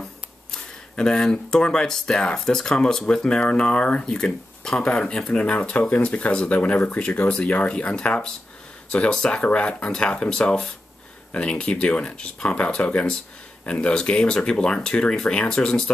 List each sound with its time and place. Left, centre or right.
0.5 s speech: centre; by 6.0 s left
6.0 s speech: centre